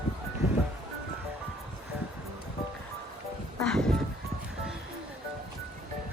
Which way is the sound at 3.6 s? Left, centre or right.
Centre.